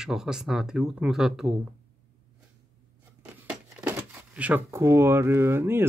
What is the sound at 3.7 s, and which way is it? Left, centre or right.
Speech, centre.